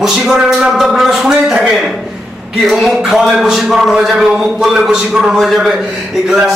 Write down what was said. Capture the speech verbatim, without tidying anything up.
বশীকরণের নাম তো আপনারা শুনেই থাকেন কি অমুক খাওয়ালে বশীকরণ হয়ে যাবে, অমুক করলে বশীকরণ হয়ে যাবে, এই গ্লাস।